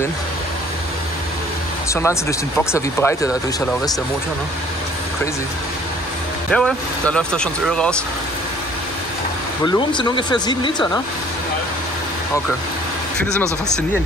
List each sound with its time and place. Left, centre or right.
1.9 s speech: centre
6.5 s speech: centre
9.7 s speech: centre